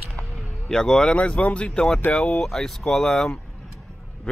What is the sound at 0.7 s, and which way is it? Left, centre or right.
Speech, centre.